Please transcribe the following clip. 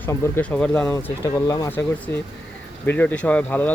সম্পর্কে সবার জানানোর চেষ্টা করলাম। আশা করছি ভিডিওটি সবাই ভালো।